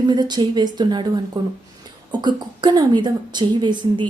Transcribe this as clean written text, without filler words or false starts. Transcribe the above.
మీద చేయి వేస్తున్నాడు అనుకోను. ఒక కుక్క నా మీద చేయి వేసింది.